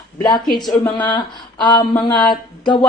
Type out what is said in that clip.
Blockage or mga gawa.